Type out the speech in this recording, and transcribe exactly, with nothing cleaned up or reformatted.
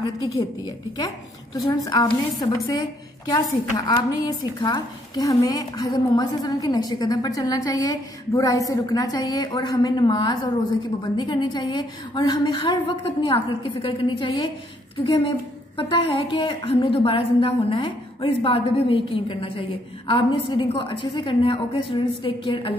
की खेती है। ठीक है, तो स्टूडेंट्स आपने इस सबक से क्या सीखा? आपने ये सीखा कि हमें हज़रत मोहम्मद सल्लल्लाहु अलैहि वसल्लम के नक्शे कदम पर चलना चाहिए, बुराई से रुकना चाहिए और हमें नमाज और रोज़े की पाबंदी करनी चाहिए और हमें हर वक्त अपनी आखिरत की फ़िक्र करनी चाहिए, क्योंकि हमें पता है कि हमने दोबारा ज़िंदा होना है और इस बात पे भी हमें यकीन करना चाहिए। आपने इस रीडिंग को अच्छे से करना है। Okay students, take care. अल्लाह।